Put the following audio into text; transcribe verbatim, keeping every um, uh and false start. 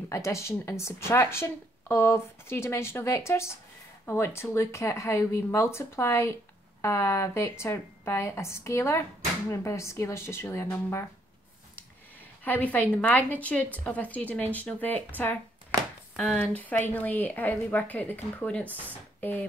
Addition and subtraction of three-dimensional vectors. I want to look at how we multiply a vector by a scalar. Remember, a scalar is just really a number. How we find the magnitude of a three-dimensional vector, and finally how we work out the components um,